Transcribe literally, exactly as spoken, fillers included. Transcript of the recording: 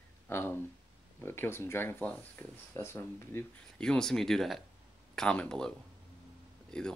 Um, we'll kill some dragonflies, 'cause that's what I'm gonna do. If you wanna see me do that, comment below. Either.